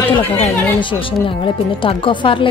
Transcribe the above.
ഇതൊക്കെ കഴിഞ്ഞതിന് ശേഷം ഞങ്ങൾ പിന്നെ ടഗ് ഓഫ് വാറിലേക്ക്.